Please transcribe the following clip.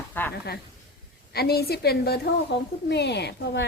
ค่ะ นะคะ อันนี้ที่เป็นเบอร์โทรของคุณแม่ เพราะว่า